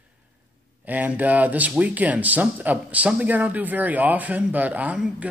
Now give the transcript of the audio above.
And this weekend, something I don't do very often, but I'm going